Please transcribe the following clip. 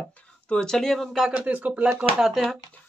तो चलिए अब हम क्या करते हैं, इसको प्लग को हटाते हैं।